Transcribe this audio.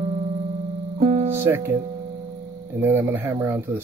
Second, and then I'm going to hammer onto the